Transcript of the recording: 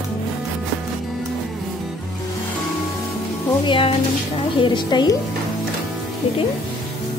हो गया अनंत का हेयर स्टाइल, ठीक है।